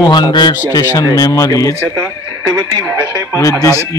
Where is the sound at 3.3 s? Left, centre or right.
Left.